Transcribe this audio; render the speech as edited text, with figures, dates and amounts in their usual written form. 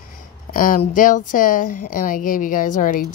Delta, and I gave you guys already.